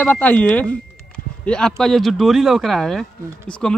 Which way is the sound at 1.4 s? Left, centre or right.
Centre.